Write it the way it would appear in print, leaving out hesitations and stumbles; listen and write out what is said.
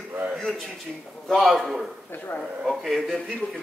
You're teaching God's word. That's right. Okay, and then people can